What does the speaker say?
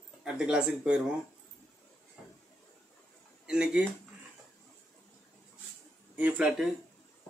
அடுத்த கிளாஸுக்கு போயிடுவோம். இன்றைக்கி இ ஃப்ளாட்டு.